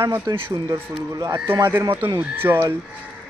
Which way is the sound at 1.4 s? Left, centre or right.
Right.